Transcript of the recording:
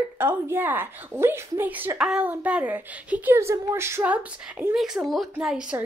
Oh yeah, Leaf makes your island better. He gives it more shrubs and he makes it look nicer.